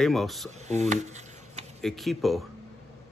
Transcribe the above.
Un equipo.